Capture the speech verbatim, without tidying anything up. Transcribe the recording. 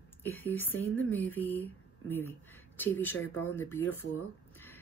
If you've seen the movie, movie, T V show Bold and the Beautiful,